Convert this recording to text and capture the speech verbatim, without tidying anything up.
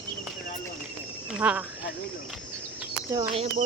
હા, જો અહીંયા.